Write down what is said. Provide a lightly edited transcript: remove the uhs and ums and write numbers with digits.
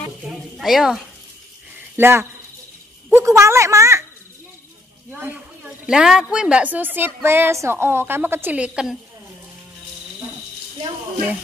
Ayo. Lah, kuwi kuwalek, Mak. Lah, kuwi Mbak Susip wis, heeh, kamu keciliken. Nggih.